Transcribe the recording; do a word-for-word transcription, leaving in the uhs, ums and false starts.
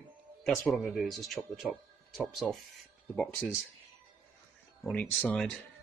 That's what I'm gonna do, is just chop the top tops off the boxes on each side.